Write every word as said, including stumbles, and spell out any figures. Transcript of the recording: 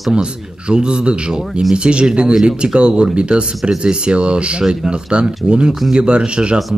Жұлдыздық жыл немесе Жердің эллиптикалық орбитасы прецессияға ұшырайтындықтан, оның күнге барынша жақын.